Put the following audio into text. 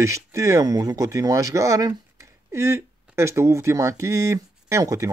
Temos um continua a jogar. E esta última aqui é um continua.